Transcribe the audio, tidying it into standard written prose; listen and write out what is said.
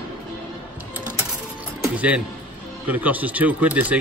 He's in. Going to cost us £2 this thing.